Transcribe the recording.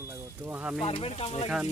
तो हमें एखान।